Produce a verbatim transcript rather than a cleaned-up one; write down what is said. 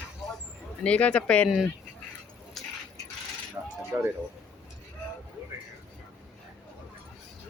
อันนี้ก็จะเป็น 長洲地圖。